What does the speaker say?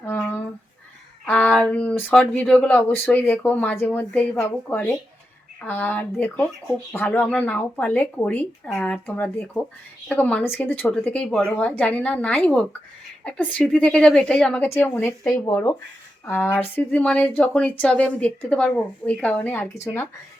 আর short ভিডিওগুলো অবশ্যই দেখো, মাঝে মধ্যেই বাবু করে। আর দেখো খুব ভালো, আমরা নাও পারলে করি, আর তোমরা দেখো। দেখো মানুষ কিন্তু ছোটো থেকেই বড় হয়, জানি না নাই হোক একটা স্মৃতি থেকে যাবে, এটাই আমার কাছে অনেকটাই বড়। আর স্মৃতি মানে যখন ইচ্ছা হবে আমি দেখতে তো পারবো, ওই কারণে আর কিছু না।